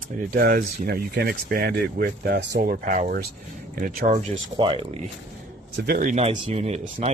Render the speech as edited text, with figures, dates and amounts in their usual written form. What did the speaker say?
And it does, you know, you can expand it with solar powers, and it charges quietly. It's a very nice unit. It's nice.